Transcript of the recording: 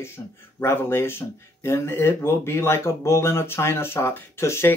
Revelation. And it will be like a bull in a china shop to shake.